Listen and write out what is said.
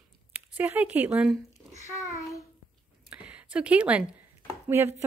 Say hi, Caitlin. Hi. So Caitlin, we have